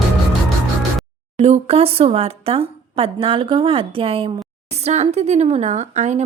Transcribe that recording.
లూకా సువార్త 14వ అధ్యాయము. విశ్రాంతి దినమున ఆయన